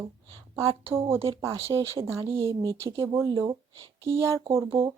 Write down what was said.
পার্থ ওদের পাশে এসে দাঁড়িয়ে মিঠিকে বলল, কি আর করব।